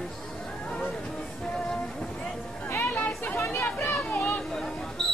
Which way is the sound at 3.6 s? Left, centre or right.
Left.